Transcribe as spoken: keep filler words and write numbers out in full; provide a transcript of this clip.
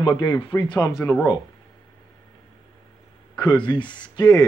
My game three times in a row. Cause he's scared.